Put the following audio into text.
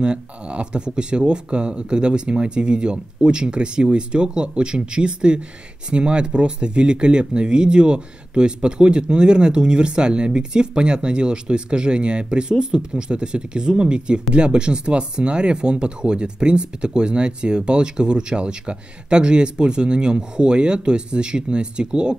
Автофокусировка, когда вы снимаете видео. Очень красивые стекла, очень чистые, снимает просто великолепно видео, то есть подходит, ну, наверное, это универсальный объектив. Понятное дело, что искажения присутствуют, потому что это все-таки зум-объектив. Для большинства сценариев он подходит. В принципе, такой, знаете, палочка-выручалочка. Также я использую на нем Hoya, то есть защитное стекло.